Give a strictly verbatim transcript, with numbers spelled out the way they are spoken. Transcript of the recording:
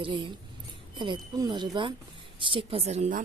Evet, bunları ben çiçek pazarından